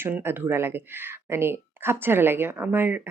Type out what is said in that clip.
আধুরা লাগে, মানে খাপছাড়া লাগে আমার।